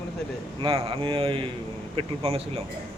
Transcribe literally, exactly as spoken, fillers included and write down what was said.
না, আমি ওই পেট্রোল পাম্পে ছিলাম।